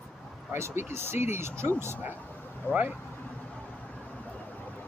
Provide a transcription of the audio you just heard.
All right, so we can see these truths, man. All right.